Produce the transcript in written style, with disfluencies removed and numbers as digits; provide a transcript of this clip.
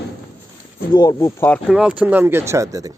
Yol bu parkın altından geçer dedin.